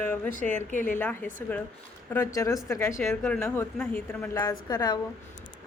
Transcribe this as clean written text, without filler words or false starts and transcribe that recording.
Share केलेलं आहे सगळं. रोजच्या रोज तर काय शेअर करणं होत नाही, तर म्हटलं आज करावं.